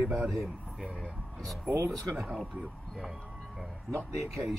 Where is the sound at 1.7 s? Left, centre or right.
Right.